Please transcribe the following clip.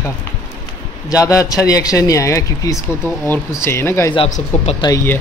ज़्यादा अच्छा रिएक्शन नहीं आएगा क्योंकि इसको तो और कुछ चाहिए ना गाइज, आप सबको पता ही है।